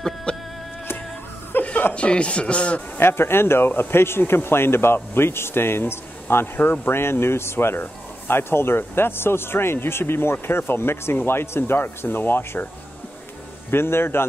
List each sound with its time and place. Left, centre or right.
0.0 s chicken: centre
1.6 s chuckle: left
2.0 s speech: left
3.0 s speech: left
6.9 s speech: left
13.7 s speech: left